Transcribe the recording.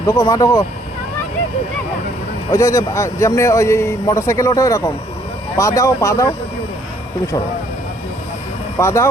ঢোকো মা, ঢোকো। ওই যে যেমনি ওই মোটরসাইকেল ওঠে ওইরকম। পা দাও, পা দাও, তুমি সরো, পা দাও।